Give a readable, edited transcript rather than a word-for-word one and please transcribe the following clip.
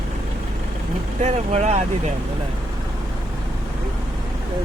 മുട്ടേരെ പുഴ ആദ്യം ഇതാണ് അല്ലേ?